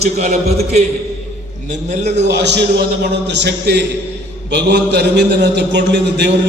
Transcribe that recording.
ಹೆಚ್ಚು ಕಾಲ ಬದುಕಿ ನಿಮ್ಮೆಲ್ಲರಿಗೂ ಆಶೀರ್ವಾದ ಮಾಡುವಂಥ ಶಕ್ತಿ ಭಗವಂತ ಅರವಿಂದನಾಥ ಕೊಡ್ಲಿ ಅಂತ ದೇವರಲ್ಲಿ.